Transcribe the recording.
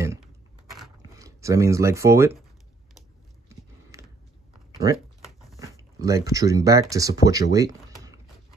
In. So that means leg forward, right? Leg protruding back to support your weight.